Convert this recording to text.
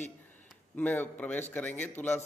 में प्रवेश करेंगे। तुला।